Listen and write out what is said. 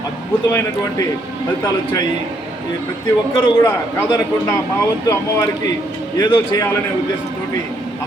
అద్భుతమైనటువంటి ఫలితాలు వచ్చాయి. ప్రతి ఒక్కరూ కూడా కాదనకుండా మా వంతు అమ్మవారికి ఏదో చేయాలనే ఉద్దేశంతో.